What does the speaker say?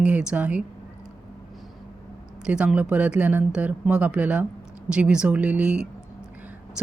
घ्यायचं आहे. ते चांगलं परतल्यानंतर मग आपल्याला जी भिजवलेली.